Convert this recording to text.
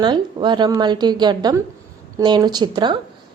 వరం మల్టీ గడ్డం. నేను చిత్ర.